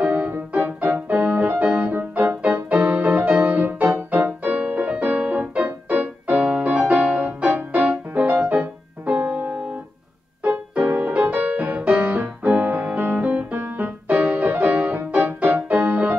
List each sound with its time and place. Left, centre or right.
0.0 s music: right